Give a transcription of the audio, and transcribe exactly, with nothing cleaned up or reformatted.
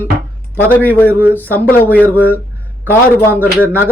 பதவி உயர்வு, சம்பள உயர்வு, கார் வாங்குறது, நகை.